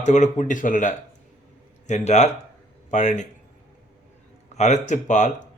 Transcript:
கூட கூட்டி சொல்லலை என்றார் பழனி. அறத்துப்பால்.